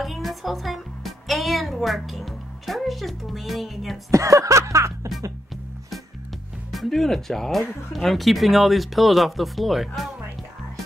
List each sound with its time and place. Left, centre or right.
0.0 s music: centre
4.1 s music: right
6.7 s speech: centre